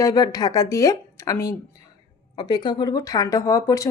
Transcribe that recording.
এবার ঢাকা দিয়ে আমি অপেক্ষা করব ঠান্ডা হওয়া পর্যন্ত।